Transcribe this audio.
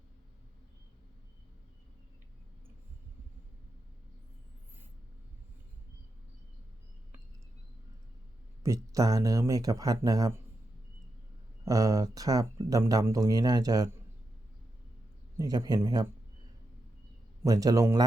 ปิดตาเนื้อเมฆพัดนะครับ คราบดำๆตรงนี้น่าจะ นี่ครับเห็นไหมครับ เหมือนจะลง